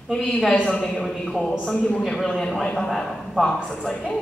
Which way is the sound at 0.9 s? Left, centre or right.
Centre.